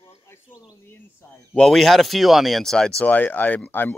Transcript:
Well, I saw them on the inside. Well, we had a few on the inside, so I'm.